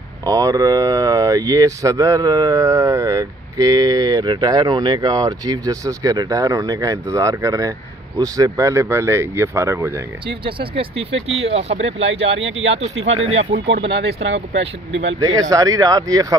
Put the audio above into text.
और ये सदर के रिटायर होने का और चीफ जस्टिस के रिटायर होने का इंतज़ार कर रहे हैं, उससे पहले पहले ये फारग हो जाएंगे। चीफ जस्टिस के इस्तीफे की खबरें फैलाई जा रही हैं कि या तो इस्तीफा दें या फुल कोर्ट बना दें, इस तरह का प्रेशर डेवलप। देखिए, सारी रात ये।